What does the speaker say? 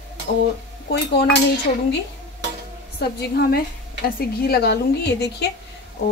और कोई कोना नहीं छोड़ूंगी, सब जगह मैं ऐसे घी लगा लूँगी, ये देखिए।